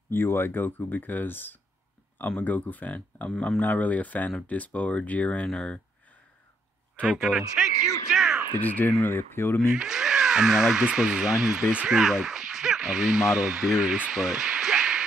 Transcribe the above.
UI Goku because I'm a Goku fan. I'm not really a fan of Dyspo or Jiren or Toppo. They just didn't really appeal to me. I mean, I like Dyspo's design. He was basically like a remodel of Beerus, but